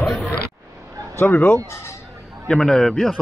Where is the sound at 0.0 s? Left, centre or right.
Centre.